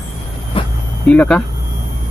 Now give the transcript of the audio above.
Hila ka?